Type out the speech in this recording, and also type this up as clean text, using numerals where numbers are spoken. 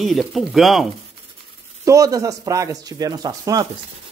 Pulgão, todas as pragas que tiver nas suas plantas.